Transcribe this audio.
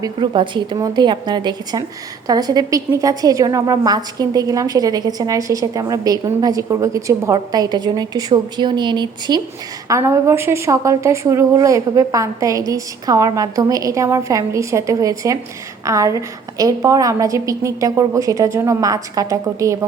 Group আছে, ইতিমধ্যেই আপনারা দেখেছেন, তাদের সাথে পিকনিক আছে, এই জন্য আমরা মাছ কিনতে গেলাম, সেটা দেখেছেন। আর সেই সাথে আমরা বেগুন ভাজি করবো, কিছু ভর্তা, এটার জন্য একটু সবজিও নিয়ে নিচ্ছি। আর নববর্ষের সকালটা শুরু হলো এভাবে পান্তা ইলিশ খাওয়ার মাধ্যমে, এটা আমার ফ্যামিলির সাথে হয়েছে। আর এরপর আমরা যে পিকনিকটা করব সেটার জন্য মাছ কাটাকুটি এবং